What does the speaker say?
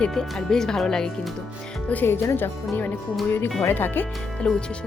খেতে আর বেশ ভালো লাগে কিন্তু। তো সেই জন্য যখনই মানে কুমড়ো যদি ঘরে থাকে তাহলে উচ্ছের সঙ্গে।